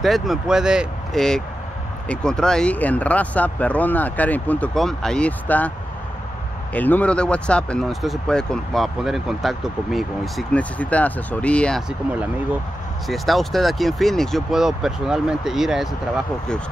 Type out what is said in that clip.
Usted me puede encontrar ahí en razaperronaacademy.com. Ahí está el número de WhatsApp en donde usted se puede poner en contacto conmigo. Y si necesita asesoría, así como el amigo, si está usted aquí en Phoenix, yo puedo personalmente ir a ese trabajo que